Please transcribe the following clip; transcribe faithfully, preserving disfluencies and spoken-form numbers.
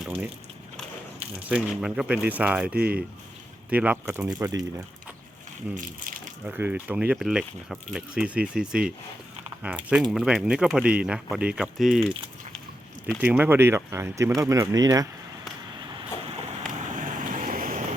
ตรงนี้ นะซึ่งมันก็เป็นดีไซน์ที่ ที่รับกับตรงนี้พอดีนะ อืมก็คือตรงนี้จะเป็นเหล็กนะครับ เหล็ก C C C C อ่าซึ่งมันแหว่งตรงนี้ก็พอดีนะ พอดีกับที่ จริงๆไม่พอดีหรอกอ่าจริงๆมันต้องเป็นแบบนี้นะ